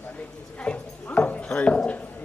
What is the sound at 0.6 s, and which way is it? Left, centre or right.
Dog, centre.